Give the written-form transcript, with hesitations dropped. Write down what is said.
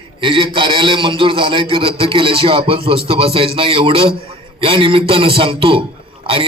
हे जे कार्यालय मंजूर झालंय ते रद्द केल्याशिवाय आपण स्वस्थ बसायचं नाही, एवढं या निमित्तानं सांगतो. आणि